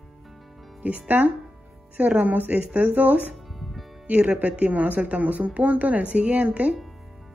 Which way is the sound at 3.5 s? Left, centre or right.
Centre.